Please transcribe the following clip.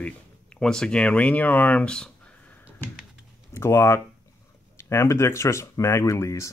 Once again, Rainier Arms, Glock, ambidextrous mag release.